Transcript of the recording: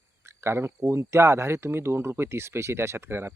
कारण कोणत्या आधारे तुम्ही 2 रुपये 30 पैसे त्या शेतकऱ्याला?